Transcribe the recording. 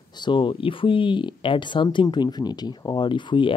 So if we add something to infinity, or if we